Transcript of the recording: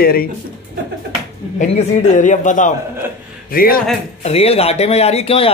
रही, इनकी सीट दे रही है। अब बताओ, रेल घाटे में जा रही है, क्यों जा?